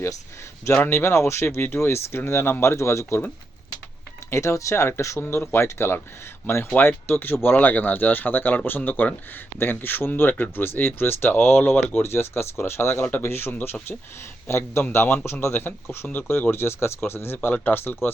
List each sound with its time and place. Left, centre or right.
0.9 s speech: left
4.3 s speech: left
5.2 s speech: left